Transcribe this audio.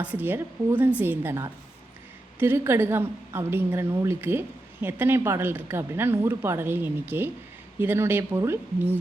ஆசிரியர் பூதஞ்சேந்தனார். திரிகடுகம் அப்படிங்கிற நூலுக்கு எத்தனை பாடல் இருக்குது அப்படின்னா 100 பாடல்கள் எண்ணிக்கை. இதனுடைய பொருள் நீதி.